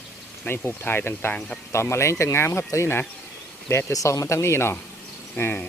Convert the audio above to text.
ในรูปถ่ายต่างๆ ครับ ตอนแมลงจะงามครับตอนนี้นะ แดดจะส่องมาตั้งนี้เนาะ